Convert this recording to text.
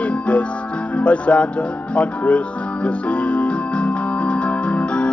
Missed by Santa on Christmas Eve.